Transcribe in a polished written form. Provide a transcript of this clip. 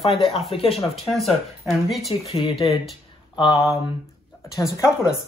Find the application of tensor, and Ricci created tensor calculus.